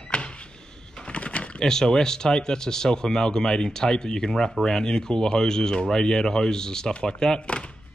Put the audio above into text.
SOS tape, that's a self-amalgamating tape that you can wrap around intercooler hoses or radiator hoses and stuff like that.